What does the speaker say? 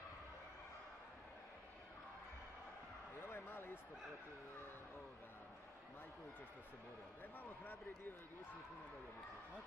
A i ovaj mali isto protiv ovoga Maljkovića što se borio. Da je malo hrabriji bio i odlučniji, puno bolje bi prošao.